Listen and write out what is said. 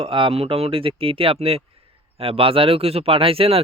মোটামুটি যে কেটে আপনি বাজারেও কিছু পাঠাইছেন আর।